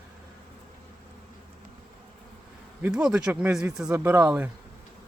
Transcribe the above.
Відводочок ми звідси забирали.